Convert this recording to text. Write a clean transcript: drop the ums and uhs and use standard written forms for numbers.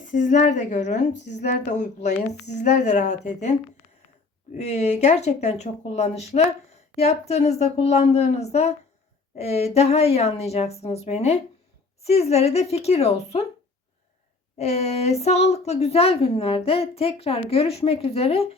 Sizler de görün, sizler de uygulayın, sizler de rahat edin. Gerçekten çok kullanışlı. Yaptığınızda, kullandığınızda daha iyi anlayacaksınız beni. Sizlere de fikir olsun. Sağlıklı güzel günlerde tekrar görüşmek üzere.